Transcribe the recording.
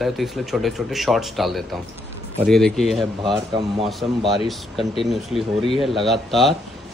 है, तो इसलिए छोटे छोटे शॉर्ट्स डाल देता हूँ। और ये देखिए, यह है बाहर का मौसम, बारिश कंटिन्यूसली हो रही है लगातार।